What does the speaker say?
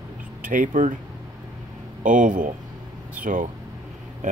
Tapered oval. So.